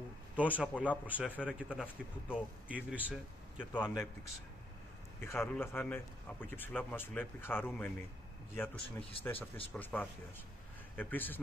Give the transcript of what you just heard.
Τόσα πολλά προσέφερε και ήταν αυτή που το ίδρυσε και το ανέπτυξε. Η Χαρούλα θα είναι από εκεί ψηλά που μας βλέπει χαρούμενη για τους συνεχιστές αυτής της προσπάθειας. Επίσης,